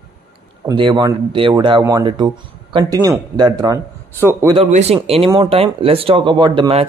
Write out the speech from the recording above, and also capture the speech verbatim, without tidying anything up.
They want, they would have wanted to continue that run. So without wasting any more time, let's talk about the match.